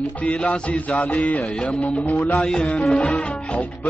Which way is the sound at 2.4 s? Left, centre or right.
Left.